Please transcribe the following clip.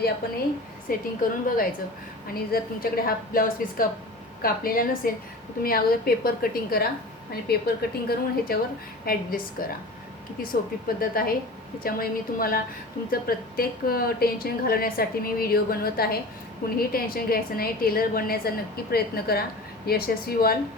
आपण हे सेटिंग करून बघायचं. आणि जर तुमच्याकडे हा ब्लाऊज पीस कापलेला नसेल तर तुम्ही अगोदर पेपर कटिंग करा आणि पेपर कटिंग करून ह्याच्यावर ॲडजस्ट करा. किती सोपी पद्धत आहे. त्याच्यामुळे मी तुम्हाला तुमचं प्रत्येक टेन्शन घालवण्यासाठी मी व्हिडिओ बनवत आहे. कुणीही टेन्शन घ्यायचं नाही. टेलर बनण्याचा नक्की प्रयत्न करा, यशस्वी व्हाल.